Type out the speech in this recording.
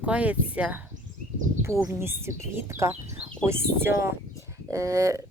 Кається повністю квітка. Ось ця.